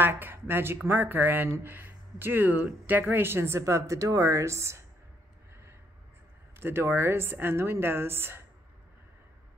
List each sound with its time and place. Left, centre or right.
0.0 s a woman's voice: right
6.6 s a woman's voice: right